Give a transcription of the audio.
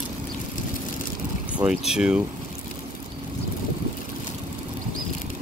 42.